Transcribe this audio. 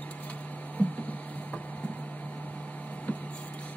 (no speech)